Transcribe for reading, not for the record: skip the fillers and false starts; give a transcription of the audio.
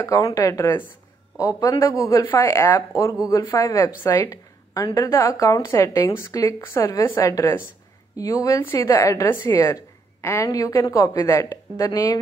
Account address. Open the GoogleFi app or GoogleFi website. Under the account settings, click service address. You will see the address here and you can copy that. The name